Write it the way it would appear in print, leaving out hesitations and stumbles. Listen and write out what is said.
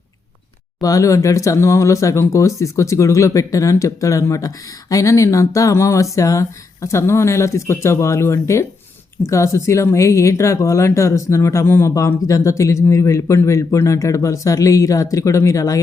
బాలు అంటాడు, చందమామలో సగం కోసి తీసుకొచ్చి గొడుగులో పెట్టానని చెప్తాడనమాట. అయినా నిన్నంతా అమావాస్య, ఆ చందమామను ఎలా తీసుకొచ్చావు బాలు అంటే, ఇంకా సుశీలమ్మ ఏంట్రా గోల అంటే అరుస్తుంది అనమాట. అమ్మ మా బామ్మకి ఇదంతా తెలియదు, మీరు వెళ్ళిపోండి వెళ్ళిపోండి అంటాడు బాలు. సర్లే ఈ రాత్రి కూడా మీరు అలాగే.